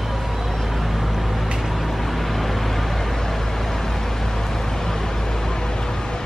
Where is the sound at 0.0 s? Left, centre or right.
Centre.